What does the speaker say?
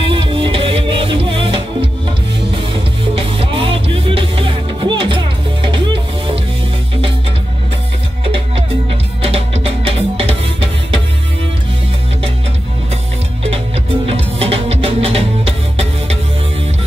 I'll give you the track one time.